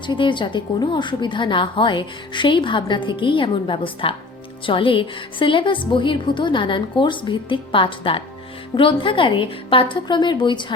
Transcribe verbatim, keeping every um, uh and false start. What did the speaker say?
ছাত্রীদের যাতে কোনো অসুবিধা না হয়, সেই ভাবনা থেকেই এমন ব্যবস্থা। চলে সিলেবাস বহির্ভূত নানান কোর্স ভিত্তিক পাঠদান। গ্রন্থাগারে পাঠ্যক্রমের বই।